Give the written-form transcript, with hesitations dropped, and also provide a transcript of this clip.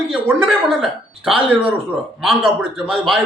ஒண்ணுமே பண்ணல. ஸ்டாலின் வேற சொல்லுவார், மாங்காய் பிடிச்ச மாதிரி வாய்.